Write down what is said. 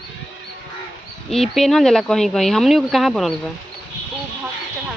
ई पेन्हल जाला कहीं कहीं, हमनी के कहाँ बनल बा।